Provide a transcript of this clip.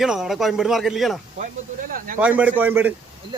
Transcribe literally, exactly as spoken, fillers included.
നമ്മുടെ കോയമ്പേട് മാർക്കറ്റിലേക്കാണോ? കോയമ്പത്തൂരല്ല. കോയമ്പേട്, കോയമ്പേട്. ഇല്ല.